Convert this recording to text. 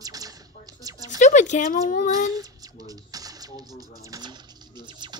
Stupid camera woman. Was overwhelming.